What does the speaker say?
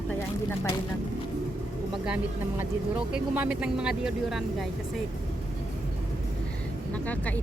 Kaya hindi na tayo gumagamit ng mga deodorant. Okay, gumamit ng mga deodorant, guys, kasi.